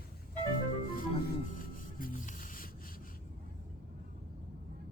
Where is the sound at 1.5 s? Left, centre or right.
Left.